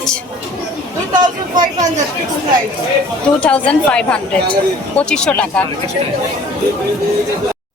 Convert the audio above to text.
2500 fixed price. 2500, 2500 টাকা।